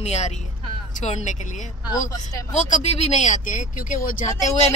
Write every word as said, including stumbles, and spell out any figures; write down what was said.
आ रही है हाँ। छोड़ने के लिए। वो हाँ, first time वो कभी भी नहीं आती है क्योंकि वो जाते हुए।